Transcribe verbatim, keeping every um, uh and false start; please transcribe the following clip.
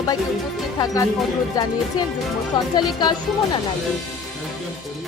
সবাইকে উপস্থিত থাকার অনুরোধ জানিয়েছেন যুগ্ম সঞ্চালিকা সুমনা নাইডু। হেলথ ক্যাম্প করি।